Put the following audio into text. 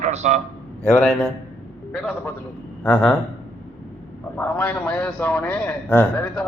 Sir. ఎవరైనా? పీఠాధిపతులు. ఆహా. రామాయణ మహేష్ స్వామిని లలిత.